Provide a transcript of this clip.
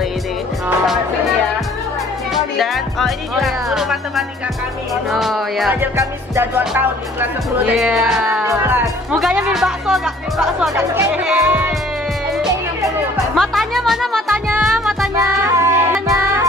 Ini sangat sedih ya. Dan oh ini juga guru matematika kami. Oh ya. Mengajar kami sudah 2 tahun di kelas 10 dan kelas 12. Mukanya mirip bakso gak? Mirip bakso gak? Matanya mana matanya? Matanya. Matanya.